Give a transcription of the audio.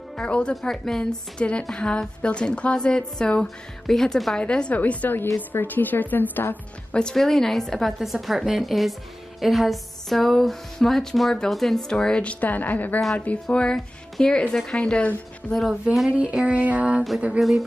Our old apartments didn't have built-in closets, so we had to buy this, but we still use for t-shirts and stuff. What's really nice about this apartment is it has so much more built-in storage than I've ever had before. Here is a kind of little vanity area with a really